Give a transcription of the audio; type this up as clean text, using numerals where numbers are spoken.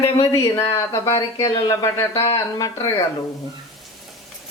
मध्ये ना आता बारीक केलेला बटाटा आणि मटर घालू.